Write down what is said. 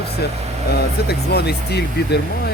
Це так званий стиль Бідермаєр.